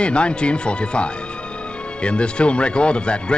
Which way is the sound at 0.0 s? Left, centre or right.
Left.